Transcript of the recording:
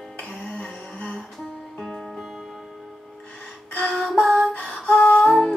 가망.